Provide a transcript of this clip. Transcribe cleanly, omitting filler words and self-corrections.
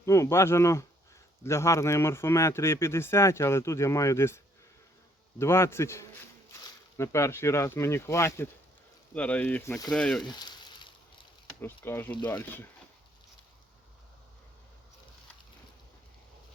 Ну, бажано для гарної морфометрії 50, але тут я маю десь 20. На перший раз мені хватить. Зараз я їх накрию і розкажу далі.